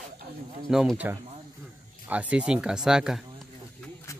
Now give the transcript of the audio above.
No, mucha. Así sin casaca.